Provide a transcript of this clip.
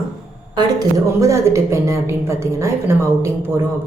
அடுத்தது ஒன்பதாவது டிப் என்ன அப்படின்னு பார்த்தீங்கன்னா, இப்போ நம்ம அவுட்டிங் போகிறோம்.